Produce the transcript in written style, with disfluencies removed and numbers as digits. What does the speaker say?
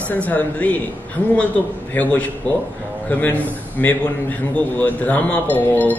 사람들이 한국말도 배우고 싶고 그러면 매번 한국어 드라마 보고.